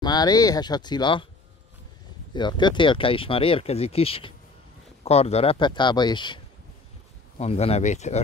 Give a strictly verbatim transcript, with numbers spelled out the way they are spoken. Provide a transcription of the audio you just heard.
Már éhes a Cilla. A kötélke is már érkezik is, kard a repetába, és mondd a nevét.